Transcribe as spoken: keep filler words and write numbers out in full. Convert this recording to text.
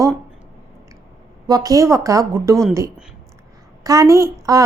ఒకే ఒక గుడ్డు ఉంది. కానీ ఆ.